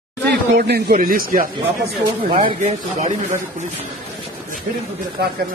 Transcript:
Court ने इनको release किया, वापस कोर्ट में बाहर गए तो गाड़ी में बैठे पुलिस, फिर इनको गिरफ्तार करना।